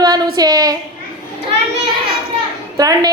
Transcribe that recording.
કરવાનું છે? ત્રણને.